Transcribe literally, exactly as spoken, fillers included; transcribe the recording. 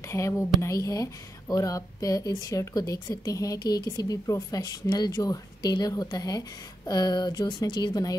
है वो बनाई है। और आप इस शर्ट को देख सकते हैं कि ये किसी भी प्रोफेशनल जो टेलर होता है जो उसने चीज़ बनाई।